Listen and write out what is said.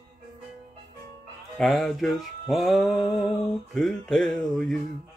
I just want to tell you.